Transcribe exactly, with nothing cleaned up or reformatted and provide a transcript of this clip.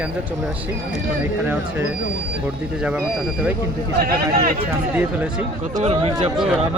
কেন্দ্রে চলে আসছি। এখন এখানে হচ্ছে ভোট দিতে যাবে আমার চাচাতো ভাই, কিন্তু কিছুক্ষণ আগে হচ্ছে আমি দিয়ে ফেলেছি। কত বড় মির্জাপুর।